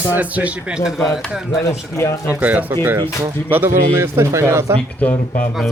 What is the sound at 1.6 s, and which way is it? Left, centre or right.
Speech, left.